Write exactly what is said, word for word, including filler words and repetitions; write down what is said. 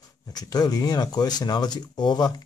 Znači, to je linija na kojoj se nalazi ova.